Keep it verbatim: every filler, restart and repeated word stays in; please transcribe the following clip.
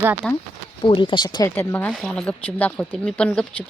आता पोरी कशा खेळतात बघा, तुम्हाला गपचूप दाखवते. मी पण गपचूप.